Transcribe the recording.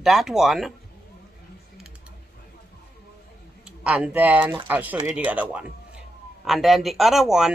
That one, and then I'll show you the other one. And then the other one